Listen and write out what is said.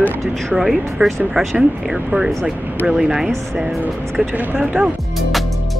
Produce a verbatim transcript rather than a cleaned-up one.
Detroit. First impression, the airport is like really nice, so let's go check out the hotel.